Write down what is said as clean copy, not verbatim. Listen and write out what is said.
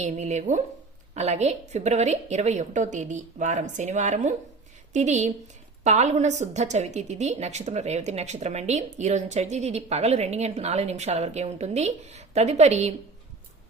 ఏమీ లేవు. అలాగే ఫిబ్రవరి 21వ తేదీ వారం శనివారము. తిథి పాల్గొన శుద్ధ చవితి తిథి, నక్షత్రం రేవతి నక్షత్రం అండి. ఈ రోజు చవితి తిథి పగలు 2:04 వరకే ఉంటుంది. తదుపరి